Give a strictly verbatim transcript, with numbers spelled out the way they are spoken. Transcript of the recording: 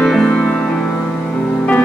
(no speech)